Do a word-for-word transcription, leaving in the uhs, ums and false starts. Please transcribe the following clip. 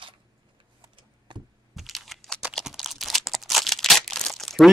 Three.